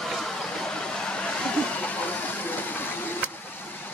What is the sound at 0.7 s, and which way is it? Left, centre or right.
Vehicle, centre.